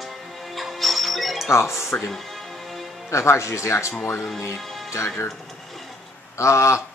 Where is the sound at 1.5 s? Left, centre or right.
Left.